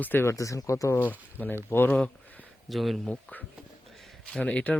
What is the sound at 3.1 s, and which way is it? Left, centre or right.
Speech, left.